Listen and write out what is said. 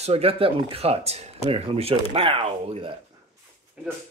So I got that one cut. There, let me show you. Wow, look at that. And just